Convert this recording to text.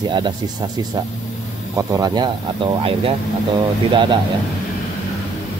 Ada sisa-sisa kotorannya atau airnya atau tidak ada ya.